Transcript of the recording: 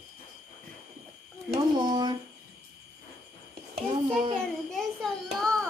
No more. No more. There's a lot.